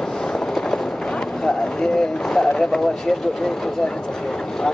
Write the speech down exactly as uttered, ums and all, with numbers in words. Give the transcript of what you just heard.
Ye, arriba.